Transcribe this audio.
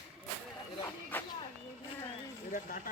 এরা কাটা।